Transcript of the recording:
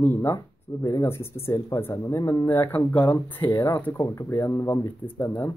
Nina. Så det blir en ganske spesiell parseremoni, men jeg kan garantere at det kommer til å bli en vanvittig spennende en.